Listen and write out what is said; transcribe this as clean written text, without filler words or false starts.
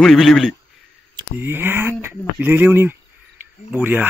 हनै बिले बिले बिले हनै बरिया।